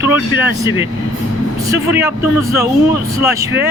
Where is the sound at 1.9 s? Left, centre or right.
Centre.